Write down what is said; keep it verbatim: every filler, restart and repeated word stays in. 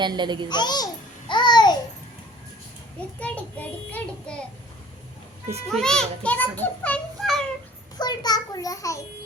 आणल्या लगेच बघा. कशी खेळते बघा तिच्यासोबत. फुलपाखरू आहे.